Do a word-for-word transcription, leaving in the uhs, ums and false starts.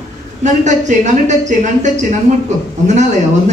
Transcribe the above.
నన్ను టచ్ చేయి, నన్ను టచ్ చేయి, నన్ను టచ్ చేయి, నన్ను ముట్టుకో, వందనాలయ్యా, వందనాలు.